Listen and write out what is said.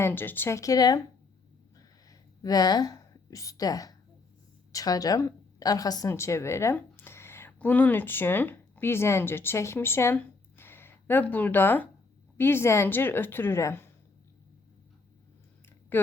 Zəncir çəkirəm və üstə çıxacağam. Arxasını çevirirəm. Bunun üçün bir zəncir çəkmişəm və burada bir zəncir ötürürəm.